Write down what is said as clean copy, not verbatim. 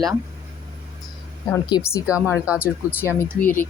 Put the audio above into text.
এখন ক্যাপসিকাম আর গাজর কুচি আমি ধুয়ে রেখে।